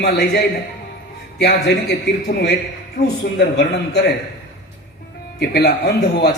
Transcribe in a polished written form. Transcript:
લઈ જાય ને ત્યાં જઈને એ તીર્થનું એટલું સુંદર વર્ણન કરે કે પેલા અંધ હોવા.